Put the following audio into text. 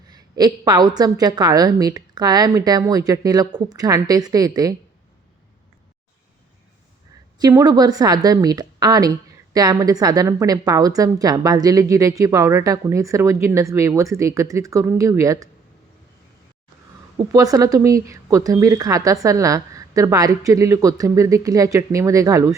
एक पाव चमचा काळं मीठ. काळ्या मिठामुळे चटणीला खूप छान टेस्ट येते. चिमूटभर साधं मीठ आणि त्यामध्ये साधारणपणे पाव चमचा भाजलेले जिऱ्याची पावडर टाकून हे सर्व जिन्नस व्यवस्थित एकत्रित करून घेऊयात. उपवासाला तुम्ही कोथिंबीर खात असाल ना, तर बारीक चिरलेली कोथिंबीर देखील ह्या चटणीमध्ये घालू.